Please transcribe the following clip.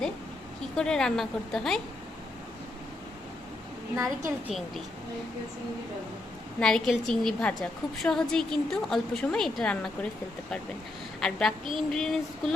কি করে রান্না করতে হয় নারকেল চিংড়ি, নারকেল চিংড়ি ভাজা খুব সহজেই কিন্তু অল্প সময় এটা রান্না করে ফেলতে পারবেন। আর বাকি ইনগ্রিডিয়েন্টসগুলো।